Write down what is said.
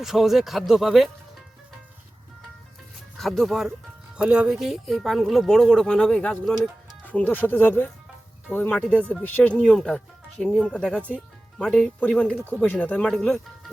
সহজে খাদ্য পাবে। খাদ্য পাওয়ার ফলে হবে কি, এই পানগুলো বড় বড় পান হবে, গাছগুলো অনেক সুন্দর সতেজ হবে। তো ওই মাটি দেওয়ার যে বিশেষ নিয়মটা, সেই নিয়মটা দেখাচ্ছি। মাটির পরিমাণ কিন্তু খুব বেশি না, তাই মাটিগুলো।